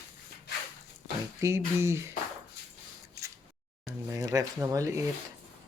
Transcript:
May TV. May ref na maliit.